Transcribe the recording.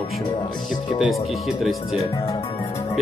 общем, китайские хитрости.